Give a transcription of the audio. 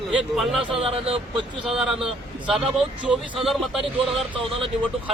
एक 50,000नं, 25,000नं, सदाभाऊ 24,000 मतांनी 2014ला निवडणूक.